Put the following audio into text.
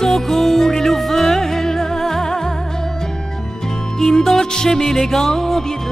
Cuore lo vela, in dolce mele.